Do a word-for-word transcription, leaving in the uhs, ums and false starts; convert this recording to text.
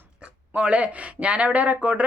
മോളെ, ഞാനവിടെ റെക്കോർഡർ.